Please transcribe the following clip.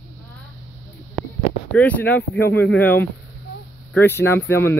Christian, I'm filming them. Christian, I'm filming.